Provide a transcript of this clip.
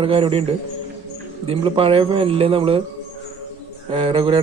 കാര്യം കൂടിയുണ്ട്. ഇത് നമ്മൾ പഴയ ഫാനിൽ നമ്മൾ റെഗുലേറ്റർ.